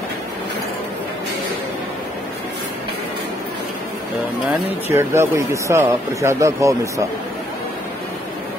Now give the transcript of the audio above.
میں نہیں چھیڑدا کوئی قصہ، پرشادا کھاؤ مسا۔